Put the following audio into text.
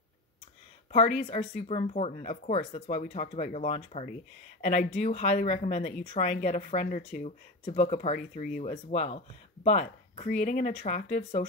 Parties are super important. Of course, that's why we talked about your launch party. And I do highly recommend that you try and get a friend or two to book a party through you as well. But creating an attractive social